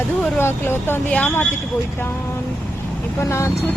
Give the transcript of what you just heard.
அது ஒரு வாக்கில் ஒருத்தன் வந்து ஏமாத்திட்டு போயிட்டான். இப்போ நான்.